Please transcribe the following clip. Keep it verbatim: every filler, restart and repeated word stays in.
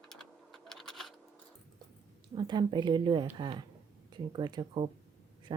เราทำไปเรื่อยๆค่ะ จนกว่าจะครบ